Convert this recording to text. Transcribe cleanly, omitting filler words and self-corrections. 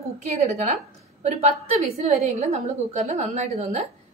Cook ചെയ്തെടുക്കണം. ഒരു 10 whistle വരെയെങ്കിലും നമ്മൾ കുക്കറിൽ നന്നായിട്ട് ഇതൊന്ന്